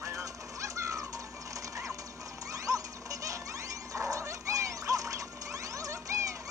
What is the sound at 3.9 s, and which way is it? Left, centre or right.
Dog, right.